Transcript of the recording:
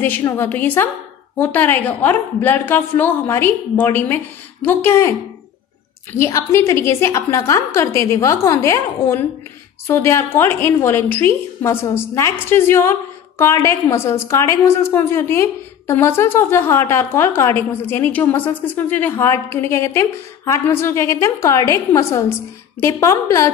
होगा तो ये सब होता रहेगा और ब्लड का फ्लो हमारी बॉडी में वो क्या है, ये अपने तरीके से अपना काम करते हैं। They work on their own, so they are called involuntary muscles. Next is your cardiac muscles. Cardiac muscles कौन सी होती है? The muscles of the heart are called cardiac muscles. यानी जो मसल्स किस कौन सी होती है, हार्ट की, उन्हें क्या कहते हैं, हार्ट मसल्स को क्या कहते हैं, cardiac muscles. They pump blood.